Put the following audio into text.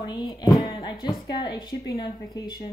And I just got a shipping notification.